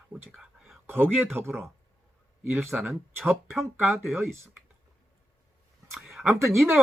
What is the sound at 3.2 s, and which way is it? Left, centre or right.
Speech, right.